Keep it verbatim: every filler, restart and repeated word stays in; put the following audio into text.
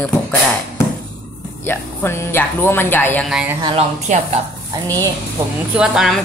อผมก็ได้ อยากคนอยากรู้ว่ามันใหญ่ยังไงนะฮะ ลองเทียบกับอันนี้ผมคิดว่าตอนนั้นมัน